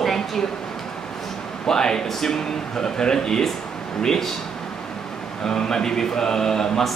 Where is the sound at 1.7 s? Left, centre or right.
Centre.